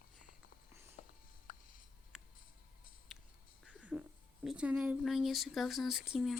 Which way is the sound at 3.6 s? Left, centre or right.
Centre.